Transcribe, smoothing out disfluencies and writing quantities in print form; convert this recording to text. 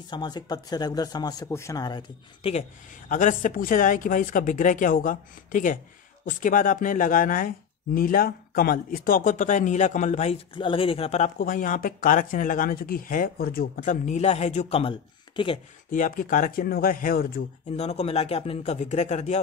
सामासिक पद से रेगुलर समास से क्वेश्चन आ रहे थे, ठीक है। अगर इससे पूछा जाए कि भाई इसका विग्रह क्या होगा, ठीक है, उसके बाद आपने लगाना है नीला कमल। इस तो आपको पता है नीला कमल भाई अलग ही दिख रहा है, पर आपको भाई यहाँ पे कारक चिन्ह लगाना जो कि है और जो, मतलब नीला है जो कमल, ठीक है। तो ये आपके कारक चिन्ह होगा है और जो, इन दोनों को मिला के आपने इनका विग्रह कर दिया।